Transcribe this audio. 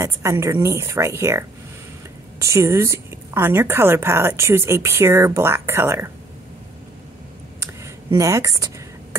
That's underneath right here. Choose on your color palette, choose a pure black color. Next,